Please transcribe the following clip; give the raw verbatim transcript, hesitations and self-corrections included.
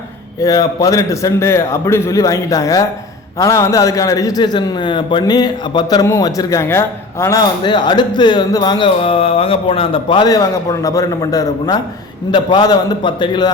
பதினெட்டு சென்டு அப்படின்னு சொல்லி வாங்கிட்டாங்க. ஆனால் வந்து அதுக்கான ரெஜிஸ்ட்ரேஷன் பண்ணி பத்திரமும் வச்சுருக்காங்க. ஆனால் வந்து அடுத்து வந்து வாங்க வாங்க போன அந்த பாதையை வாங்க போன நபர் என்ன பண்ணிட்டார் அப்படின்னா, இந்த பாதை வந்து பத்து அடியில் தான்.